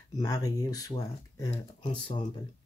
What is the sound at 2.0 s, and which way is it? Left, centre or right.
Speech, left.